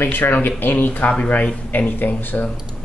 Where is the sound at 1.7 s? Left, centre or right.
Left.